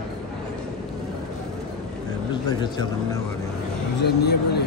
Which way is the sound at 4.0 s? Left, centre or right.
Left.